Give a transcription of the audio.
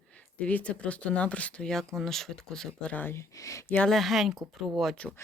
Дивіться просто-напросто, як воно швидко забирає. Я легенько проводжу.